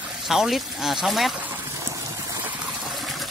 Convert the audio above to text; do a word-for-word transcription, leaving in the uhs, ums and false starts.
sáu lít, à, sáu mét.